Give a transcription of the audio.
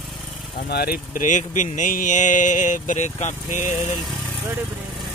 हमारी ब्रेक भी नहीं है, ब्रेका फेल।